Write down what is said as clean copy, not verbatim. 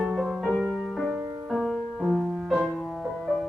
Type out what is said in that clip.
(no speech)